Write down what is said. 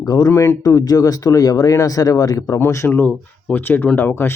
Government ఉద్యోగస్తులు ఎవరైనా సరే వారికి ప్రమోషన్లు వచ్చేటువంటి అవకాశం.